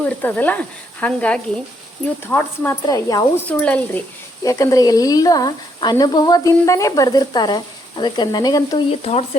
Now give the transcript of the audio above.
ಇರ್ತದಲ್ಲ, ಹಾಗಾಗಿ ಇವು ಥಾಟ್ಸ್ ಮಾತ್ರ ಯಾವ ಸುಳ್ಳಲ್ರಿ. ಯಾಕಂದ್ರೆ ಎಲ್ಲ ಅನುಭವದಿಂದನೇ ಬರೆದಿರ್ತಾರೆ. ಅದಕ್ಕೆ ನನಗಂತೂ ಈ ಥಾಟ್ಸ್.